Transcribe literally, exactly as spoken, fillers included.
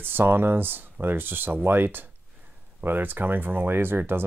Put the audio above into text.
Saunas, whether it's just a light, whether it's coming from a laser, it doesn't